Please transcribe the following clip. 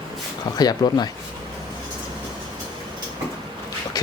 ขอขยับรถหน่อย โอเค